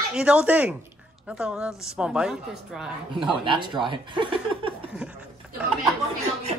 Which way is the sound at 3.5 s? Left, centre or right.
Centre.